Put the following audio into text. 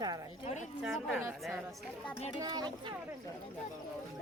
അച്ചാറിന്റെ ആളല്ലേ?